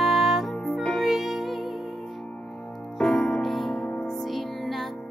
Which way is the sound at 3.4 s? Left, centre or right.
Centre.